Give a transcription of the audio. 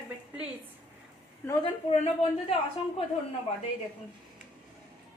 Please. নতুন পুরনো বন্ধুদের অসংখ্য ধন্যবাদ। এই দেখুন।